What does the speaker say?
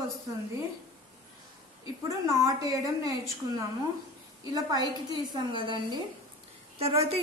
వస్తుంది. ఇప్పుడు నాట్ వేయడం నేర్చుకుందాము. ఇలా పైకి తీసాం కదండి, తర్వాత.